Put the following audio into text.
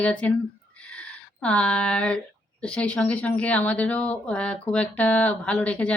গেছেন। আর সেই সঙ্গে সঙ্গে আমাদেরও খুব একটা ভালো রেখে।